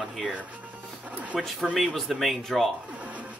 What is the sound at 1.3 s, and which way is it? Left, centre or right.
Speech, centre.